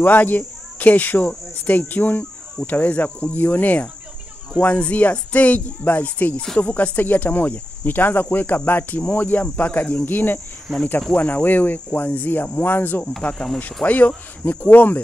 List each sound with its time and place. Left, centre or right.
0.0 s speech: left